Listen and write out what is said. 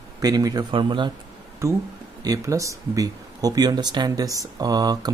Perimeter formula 2a plus b. Hope you understand this.